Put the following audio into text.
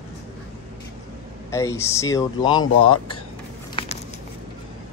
A sealed long block.